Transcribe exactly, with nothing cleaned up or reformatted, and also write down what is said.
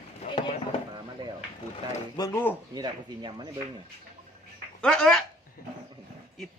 ปลามาแล้วปูไต เบิ่งดู นี่แหละกูสิยำมันในเบิ้งเนี่ย เอ้ยเอ้ย อี